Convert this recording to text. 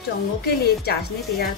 चोंगो के लिए चाशनी तैयार।